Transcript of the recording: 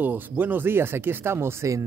Buenos días, aquí estamos en